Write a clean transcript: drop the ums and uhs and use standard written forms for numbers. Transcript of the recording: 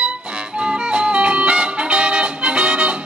(no speech)